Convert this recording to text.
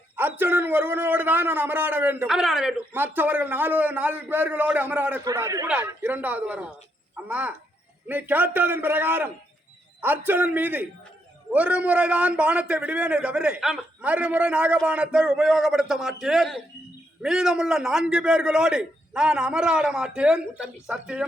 அர்ஜுனன் ஒருவனோடு தான் நான் அமராட வேண்டும். அமராட வேண்டும். மற்றவர்கள் நாலு பேர்களோடு அமராடக்கூடாது. கூடாது. இரண்டாவது வரம். அம்மா, நீ கேட்டதன் பிரகாரம் அர்ஜுனன் மீது ஒரு முறைதான் பானத்தை விடுவேனே தவிர மறுமுறை நாகபானத்தை உபயோகப்படுத்த மாட்டேன். மீதமுள்ள 4 பேர்களோடு நான் அமராட மாட்டேன். சத்தியம்.